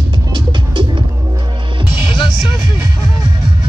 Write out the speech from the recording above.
Is that Sophie?